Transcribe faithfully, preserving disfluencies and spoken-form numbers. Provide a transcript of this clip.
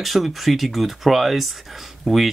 Actually pretty good price, which